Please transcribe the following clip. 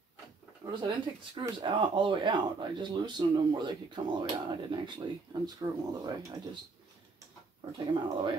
Notice I didn't take the screws out all the way out. I just loosened them where they could come all the way out. I didn't actually unscrew them all the way. I just, or take them out all the way.